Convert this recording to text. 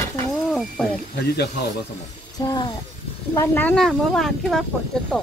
โอ้เปิด พายุจะเข้าป่ะสมอง ใช่ วันนั้นน่ะ เมื่อวานที่ว่าฝนจะตก